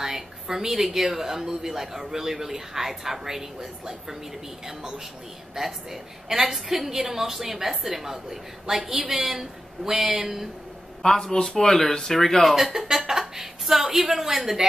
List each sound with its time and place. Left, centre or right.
0.0 s a woman's voice: centre
11.0 s speech: centre
12.5 s a woman's voice: centre